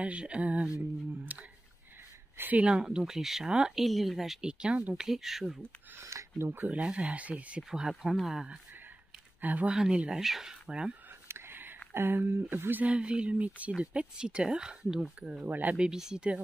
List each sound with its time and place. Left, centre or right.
0.0 s speech: centre
2.6 s speech: centre
3.8 s speech: centre
4.9 s speech: centre
5.9 s speech: right
6.7 s speech: right
8.2 s speech: centre
9.4 s speech: right
9.7 s speech: centre
11.2 s a sound: right
11.9 s speech: right
12.8 s speech: centre
15.4 s speech: right
15.7 s speech: centre